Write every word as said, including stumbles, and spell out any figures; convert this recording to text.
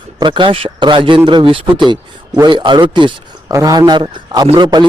प्रकाश राजेंद्र विस्पुते, वय अडोतीस, राहणार आम्रपाली.